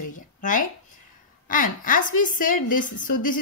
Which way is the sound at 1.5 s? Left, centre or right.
Left.